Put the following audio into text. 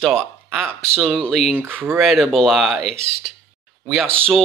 Absolutely incredible artist. We are so